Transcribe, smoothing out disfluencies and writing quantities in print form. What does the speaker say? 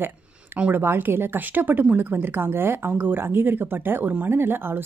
அவங்களோட வாழ்க்கையில கஷ்டப்பட்டு முன்னுக்கு வந்திருக்காங்க. அவங்க ஒரு அங்கீகரிக்கப்பட்ட ஒரு மனநல ஆலோசனை.